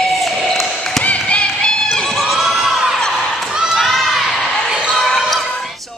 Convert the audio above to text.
So.